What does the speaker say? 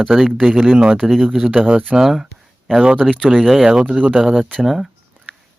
তারিখ দেখে নিই, 9 তারিখেও কিছু দেখা যাচ্ছে না। 11 তারিখ চলে যায়, 11 তারিখও দেখা যাচ্ছে না।